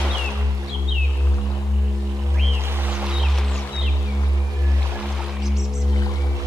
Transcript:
(no speech)